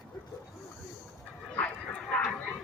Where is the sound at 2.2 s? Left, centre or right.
Centre.